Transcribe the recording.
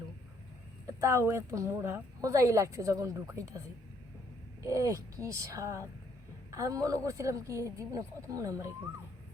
তাও এত মোড়া মজাই লাগছে যখন ঢুকাইতাছে। এ কি স্বাদ! আমি মনে করছিলাম কি জীবনে প্রথম মনে আমার কেউ।